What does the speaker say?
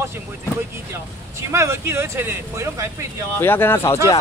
我先袂坐飞机掉，起码飞机落去揣咧，皮拢共伊掰掉啊。不要跟他吵架。